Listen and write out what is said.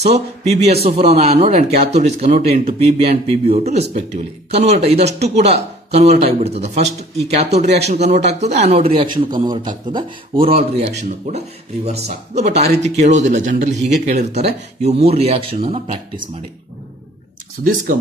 So PbSO4 on anode and cathode is converted into Pb and PbO2 respectively. Convert ಇದಷ್ಟು ಕೂಡ convert ಆಗಿಬಿಡ್ತದೆ. First ಈ cathode reaction convert ಆಗ್ತದೆ, anode reaction convert ಆಗ್ತದೆ, over all reaction ಕೂಡ reverse ಆಗ್ತದೆ. But ಆ ರೀತಿ ಕೇಳೋದಿಲ್ಲ, ಜನರಲಿ ಹೀಗೆ ಕೇಳಿರ್ತಾರೆ. ಇವು ಮೂರು ರಿಯಾಕ್ಷನ್ ಅನ್ನು ಪ್ರಾಕ್ಟೀಸ್ ಮಾಡಿ. So this.